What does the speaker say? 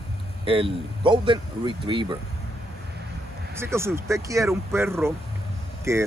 El Golden Retriever. Así que si usted quiere un perro que